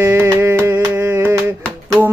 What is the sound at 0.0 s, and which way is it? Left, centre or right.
Music, right.